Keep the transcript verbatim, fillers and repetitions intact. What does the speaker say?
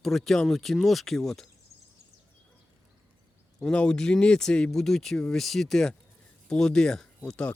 Протягнуті ножки, от. Вона удліниться і будуть висіти плоди. Отак.